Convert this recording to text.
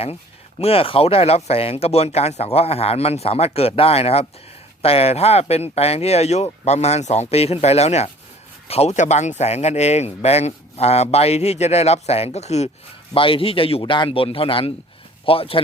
ง เมื่อเขาได้รับแสงกระบวนการสังเคราะห์อาหารมันสามารถเกิดได้นะครับ แต่ถ้าเป็นแปลงที่อายุประมาณ 2 ปีขึ้นไปแล้วเนี่ย เขาจะบังแสงกันเองแบงใบที่จะได้รับแสงก็คือใบที่จะอยู่ด้านบนเท่านั้น เพราะฉะ